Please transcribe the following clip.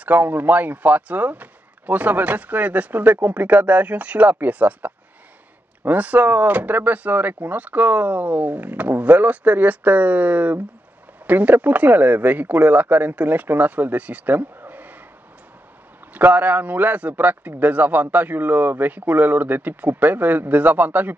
Scaunul mai în față, o să vedeți că e destul de complicat de ajuns și la piesa asta. Însă trebuie să recunosc că Veloster este printre puținele vehicule la care întâlnești un astfel de sistem care anulează practic dezavantajul vehiculelor de tip coupe, dezavantajul.